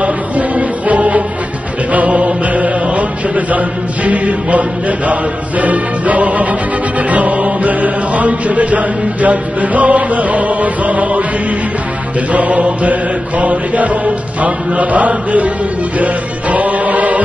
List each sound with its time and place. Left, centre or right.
0.0 s music: right
7.1 s chant: right
12.3 s chant: right
16.0 s music: right